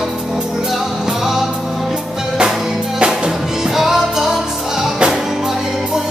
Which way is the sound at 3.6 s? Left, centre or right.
Centre.